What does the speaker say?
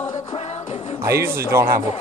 I usually don't have.